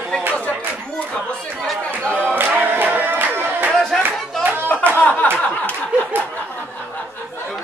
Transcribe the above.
Tem que fazer a pergunta. Você quer casar comigo? Ela já aceitou.